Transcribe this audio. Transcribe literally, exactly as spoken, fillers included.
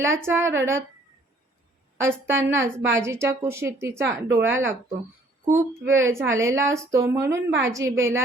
बेलाचा रडत असतानाच बाजीच्या कुशीत तिचा डोळा लागतो. खूप वेळ झालेला असतो म्हणून बाजी बेला.